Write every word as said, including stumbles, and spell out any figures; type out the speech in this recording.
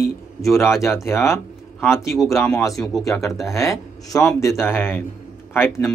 जो राजा था हाथी को ग्रामवासियों को क्या करता है, सौंप देता है। Five number.